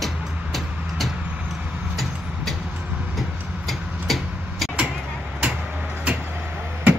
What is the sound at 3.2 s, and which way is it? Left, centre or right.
Vehicle, centre.